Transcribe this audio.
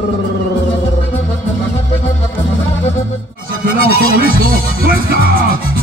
Cuidado, todo listo. ¡Cuesta!